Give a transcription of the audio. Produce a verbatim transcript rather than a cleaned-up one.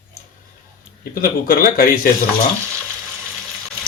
இப்போ இந்த குக்கரில் கறியை சேர்த்துடலாம்.